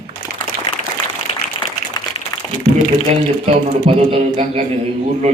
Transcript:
ఇప్పుడే పెద్ద చెప్తా ఉన్నాడు, 10వ తరగతి దాకా ఊర్లో.